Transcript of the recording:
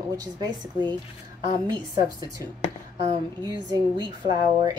Which is basically a meat substitute, using wheat flour.